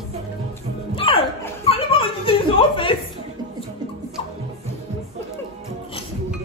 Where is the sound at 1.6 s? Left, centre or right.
Centre.